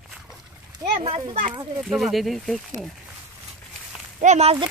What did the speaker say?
এ মাছ। এ মাছ।